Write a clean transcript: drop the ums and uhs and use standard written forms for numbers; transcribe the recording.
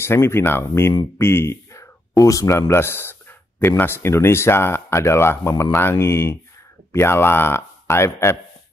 Semifinal. Mimpi U19 Timnas Indonesia adalah memenangi Piala AFF.